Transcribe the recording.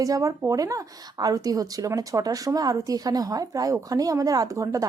যাওয়ার পরে না আরতি হচ্ছিল, মানে 6টার সময় আরতি এখানে হয়, প্রায় ওখানেই আমাদের আধ ঘন্টা।